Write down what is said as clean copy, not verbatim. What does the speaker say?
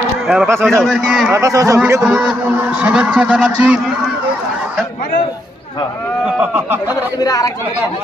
শুভেচ্ছা জানাচ্ছি।